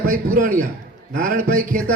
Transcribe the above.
ભાઈ પુરાણિયા, નારાયણભાઈ ખેતા.